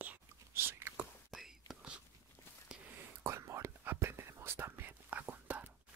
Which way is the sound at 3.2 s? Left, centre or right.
Right.